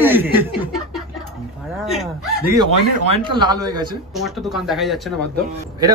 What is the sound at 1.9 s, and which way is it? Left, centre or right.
Speech, centre.